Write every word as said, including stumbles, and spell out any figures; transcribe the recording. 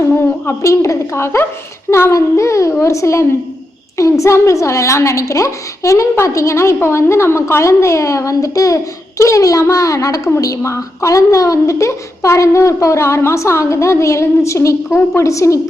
அப்படின்றதுக்காக நான் வந்து ஒரு சில எக்ஸாம்பிள் சொல்லலாம்னு நினைக்கிறேன். என்னென்னு பார்த்தீங்கன்னா, இப்போ வந்து நம்ம குழந்தைய வந்துட்டு கீழே விழாமல் நடக்க முடியுமா? குழந்த வந்துட்டு பிறந்து இப்போ ஒரு ஆறு மாதம் ஆகுது, அது எழுந்திரிச்சி நிற்கும், பிடிச்சி நிற்கும்.